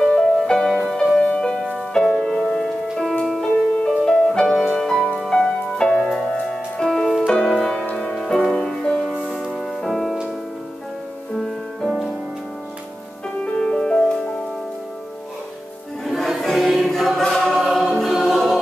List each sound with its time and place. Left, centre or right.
0.0 s music: centre
1.2 s music: centre
9.4 s music: centre
11.3 s music: centre
13.4 s music: centre
16.1 s choir: centre